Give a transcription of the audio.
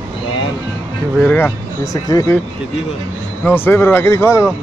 Qué verga. Dice que. ¿Qué dijo? No sé, pero ¿a qué dijo algo?